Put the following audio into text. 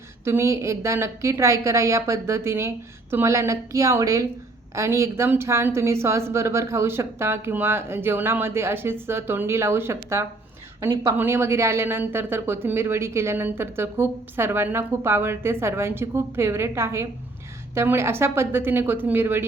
तुम्ही एकदा नक्की ट्राय करा या पद्धतीने, तुम्हाला नक्की आवडेल. आणि एकदम छान तुम्ही सॉसबरोबर खाऊ शकता किंवा जेवणामध्ये असेच तोंडी लावू शकता. आणि पाहुणे वगैरे आल्यानंतर तर कोथिंबीर वडी केल्यानंतर तर खूप सर्वांना खूप आवडते, सर्वांची खूप फेवरेट आहे. त्यामुळे अशा पद्धतीने कोथिंबीर वडी.